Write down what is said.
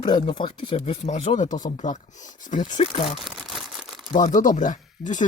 Dobre, no faktycznie wysmażone to są tak z pieczyka. Bardzo dobre. 10.